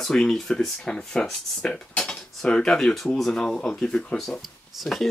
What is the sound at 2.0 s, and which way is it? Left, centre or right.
Speech, centre.